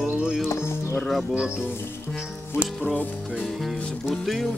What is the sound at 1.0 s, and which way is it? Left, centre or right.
Speech, centre.